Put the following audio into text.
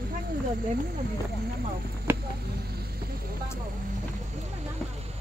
Giờ đếm là gì được 5 màu.